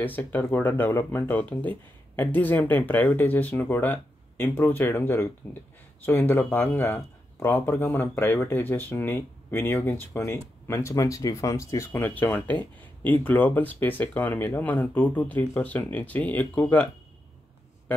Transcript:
Sector కూడా development అవుతుంది. At the same time privatization కూడా ఇంప్రూవ్ చేయడం జరుగుతుంది. సో ఇందులో భాగంగా ప్రాపర్గా మనం ప్రైవేటైజేషన్ని వినియోగించుకొని మంచి మంచి రిఫార్మ్స్ తీసుకొని వచ్చామంటే ఈ గ్లోబల్ స్పేస్ ఎకానమీలో మనం 2 to 3% నుంచి ఎక్కువగా.